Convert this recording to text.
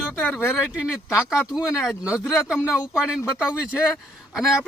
વેરાયટીની તાકાત હું અને આજ નજરે તમને ઉપાડીને બતાવવી છે. અને આપણે.